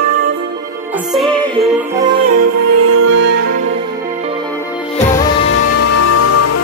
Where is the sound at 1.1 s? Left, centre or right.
Centre.